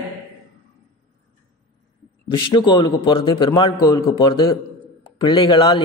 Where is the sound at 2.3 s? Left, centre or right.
Left.